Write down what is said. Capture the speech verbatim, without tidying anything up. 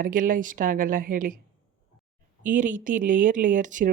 ಯಾರಿಗೆಲ್ಲ ಇಷ್ಟ ಆಗಲ್ಲ ಹೇಳಿ? ಈ ರೀತಿ ಲೇಯರ್ ಲೇಯರ್.